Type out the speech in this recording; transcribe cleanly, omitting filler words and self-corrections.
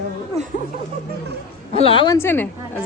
હાલો, આવવાનું છે ને.